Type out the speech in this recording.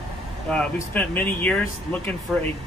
We've spent many years looking for a